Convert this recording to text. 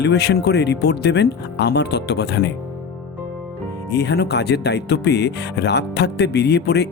Valuation করে report দেবেন আমার তত্ত্বাবধানে। এহেন কাজের দায়িত্ব পেয়ে রাত থাকতে বেরিয়ে পড়ে।